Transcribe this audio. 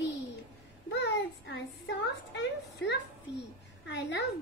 Birds are soft and fluffy. I love